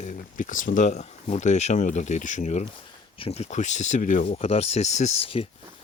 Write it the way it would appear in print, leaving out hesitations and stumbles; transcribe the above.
Bir kısmı da burada yaşamıyordur diye düşünüyorum. Çünkü kuş sesi biliyor. O kadar sessiz ki.